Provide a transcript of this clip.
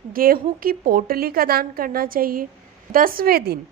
गेहूं की पोटली का दान करना चाहिए। 10वें दिन।